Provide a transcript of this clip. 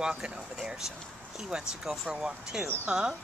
Walking over there, so he wants to go for a walk too, huh?